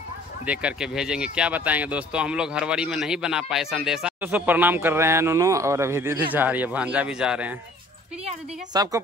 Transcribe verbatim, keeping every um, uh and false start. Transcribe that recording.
दे करके भेजेंगे। क्या बताएंगे दोस्तों, हम लोग हड़बड़ी में नहीं बना पाए संदेशा। दोस्तों प्रणाम कर रहे हैं नुनू, और अभी दीदी जा रही है, भांजा भी जा रहे हैं, सबको।